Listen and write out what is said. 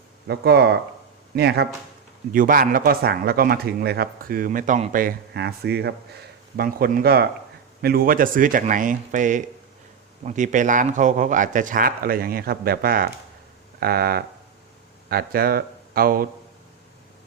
แล้วก็เนี่ยครับอยู่บ้านแล้วก็สั่งแล้วก็มาถึงเลยครับ คือไม่ต้องไปหาซื้อครับ บางคนก็ไม่รู้ว่าจะซื้อจากไหนไป บางทีไปร้านเขาเขาก็อาจจะชาร์จอะไรอย่างเงี้ยครับ แบบว่า อาจจะเอา